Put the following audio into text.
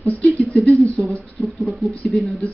Оскільки це бізнесова структура, клуб сімейного.